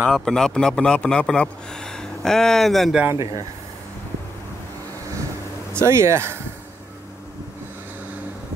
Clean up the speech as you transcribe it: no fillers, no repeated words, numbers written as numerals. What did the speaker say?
Up and up and up and up and up and up, and then down to here. So yeah.